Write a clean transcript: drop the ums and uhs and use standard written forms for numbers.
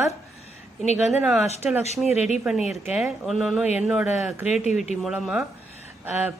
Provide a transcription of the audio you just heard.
இன்றைக்கி வந்து நான் அஷ்டலக்ஷ்மி ரெடி பண்ணியிருக்கேன். ஒன்று ஒன்றும் என்னோடய க்ரியேட்டிவிட்டி மூலமாக.